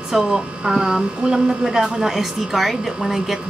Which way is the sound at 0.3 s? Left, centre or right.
Right.